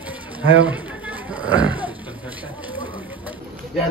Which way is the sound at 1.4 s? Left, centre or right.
Centre.